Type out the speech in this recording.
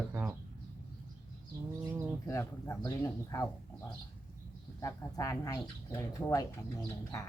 ເຂົ້າ. ໂອ້ ເທື່อเพิ่นก็บ่ได้นึ่งข้าว ก็ตักข้าวสารให้ เทื่อละถ้วย ให้แม่นึ่งถ้า